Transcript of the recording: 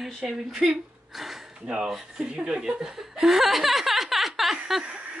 Use shaving cream? No. Could you go get that?